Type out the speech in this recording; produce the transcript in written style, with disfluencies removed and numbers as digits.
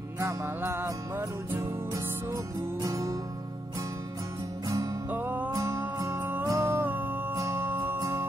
Tengah malam menuju subuh. Oh.